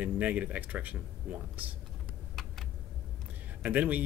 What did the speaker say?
negative x direction once. And then we